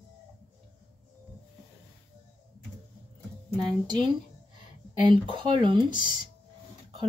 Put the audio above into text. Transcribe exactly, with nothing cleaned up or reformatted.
nineteen, and columns.